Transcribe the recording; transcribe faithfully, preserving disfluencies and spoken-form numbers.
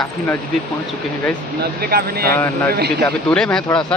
काफ़ी नज़दीक पहुंच चुके हैं गाइस। नज़दीक अभी नहीं है, हाँ, नज़दीक अभी दूरे में है थोड़ा सा।